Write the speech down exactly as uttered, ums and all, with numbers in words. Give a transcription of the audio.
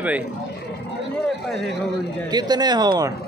भाई कितने होवन?